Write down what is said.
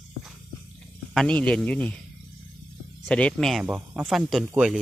อันนี้เล่นอยู่นี่ เสด็จแม่บ่มาฟันต้นกล้วยเล่น